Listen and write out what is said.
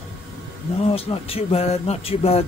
No, it's not too bad, not too bad.